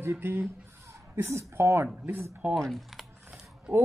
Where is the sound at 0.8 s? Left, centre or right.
Right.